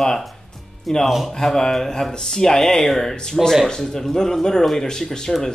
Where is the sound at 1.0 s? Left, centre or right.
Centre.